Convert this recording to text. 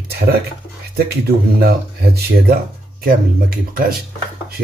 التحراك حتى كيذوب لنا هادشي هذا كامل، ما كيبقاش.